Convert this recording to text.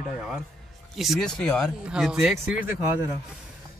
यार सीरियसली यार, ये देख, सीट दिखा जरा।